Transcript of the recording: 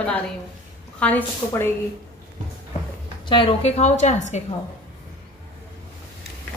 बना रही हूँ, खानी सबको पड़ेगी, चाहे रोके खाओ चाहे हंस के खाओ।